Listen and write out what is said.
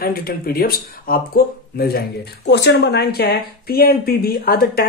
Hand written PDFs आपको मिल जाएंगे। Question number 9 क्या है, P and PB are the